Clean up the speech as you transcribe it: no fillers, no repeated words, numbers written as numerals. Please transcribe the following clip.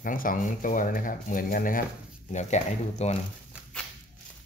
ทั้งสองตัวเลยนะครับ เหมือนกันนะครับ เดี๋ยวแกะให้ดูตัวนึง